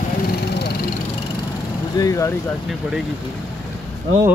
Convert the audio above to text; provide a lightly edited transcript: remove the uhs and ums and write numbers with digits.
मुझे ही गाड़ी काटनी पड़ेगी पूरी।